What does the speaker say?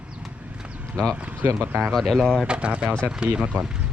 แล้วเครื่องปากกาก็เดี๋ยวรอให้ปากกาไปเอา ZT มาก่อน